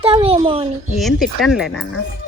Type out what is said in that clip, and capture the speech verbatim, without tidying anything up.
ఏమో అని. ఏం తిట్టనులే నాన్న.